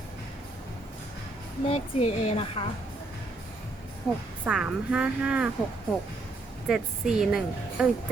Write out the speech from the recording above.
เลข GA นะคะ 635566741 เอ้ย